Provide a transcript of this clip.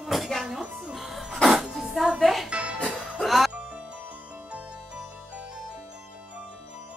C'est gagné en dessous. Tu savais?